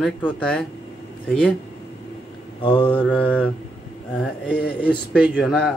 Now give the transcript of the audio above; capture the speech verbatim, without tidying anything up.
Connect होता है, सही है। और इस पे जो है ना।